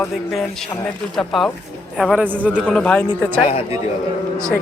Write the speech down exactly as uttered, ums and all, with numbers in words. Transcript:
দেখবেন সামনের দুইটা পাও। এভারেজে যদি কোনো ভাই নিতে চায় হ্যাঁ হ্যাঁ দিতে পারবো। সে।